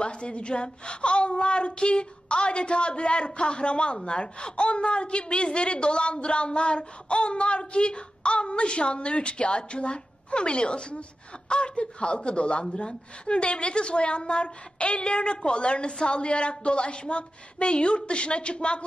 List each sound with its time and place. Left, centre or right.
0.0 s a woman's voice: left